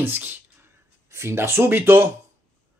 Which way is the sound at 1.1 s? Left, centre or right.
Right.